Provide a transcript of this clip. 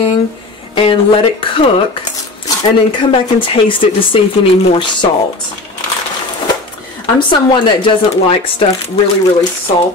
And let it cook, and then come back and taste it to see if you need more salt. I'm someone that doesn't like stuff really, really salty.